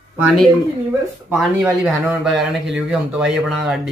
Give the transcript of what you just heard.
पानी वाली बहनों वगैरह ने खेली होगी, हम तो भाई अपना गाड़ी।